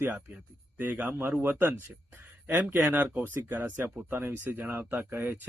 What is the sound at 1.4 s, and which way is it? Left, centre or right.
Speech, right.